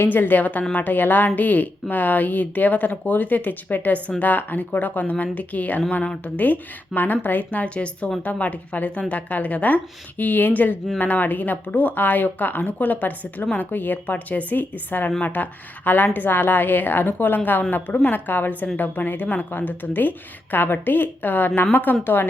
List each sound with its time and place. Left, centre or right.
0.0 s a woman's voice: left